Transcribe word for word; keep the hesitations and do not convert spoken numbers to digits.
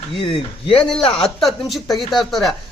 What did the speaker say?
ಈ ಏನಿಲ್ಲ, ಹತ್ತು ಹತ್ತು ನಿಮಿಷಕ್ಕೆ ತೆಗಿತಾ ಇರ್ತಾರೆ.